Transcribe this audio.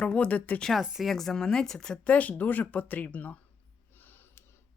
Проводити час, як заманеться, це теж дуже потрібно.